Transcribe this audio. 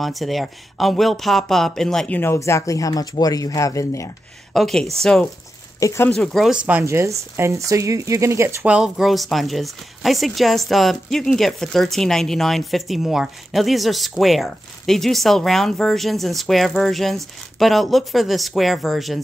Onto there will pop up and let you know exactly how much water you have in there. Okay, so it comes with GroSponges, and so you're going to get 12 GroSponges. I suggest you can get for $13.99, 50 more. Now, these are square. They do sell round versions and square versions, but look for the square versions.